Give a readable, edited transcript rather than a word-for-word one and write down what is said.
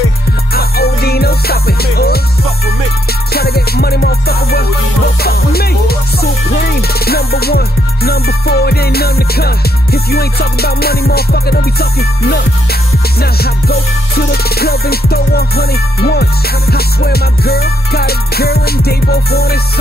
I OD, no stopping. Fuck with me. Tryna get money, motherfucker. Well, fuck with me. Supreme, number one, number four, it ain't nothing to come. If you ain't talking about money, motherfucker, don't be talking nothing. Now I go to the club and throw 100 once. I swear my girl got a girl and they both want it.